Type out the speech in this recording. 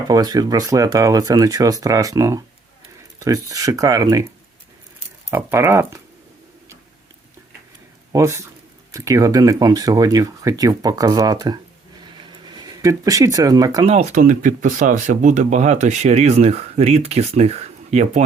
Від браслета, але це нічого страшного. Тобто шикарний апарат. Ось такий годинник вам сьогодні хотів показати. Підпишіться на канал, хто не підписався, буде багато ще різних рідкісних японських.